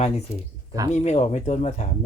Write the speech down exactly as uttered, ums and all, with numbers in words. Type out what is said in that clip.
มาจังซี่ก็มีไม่ออกไม่ต้นมาถาม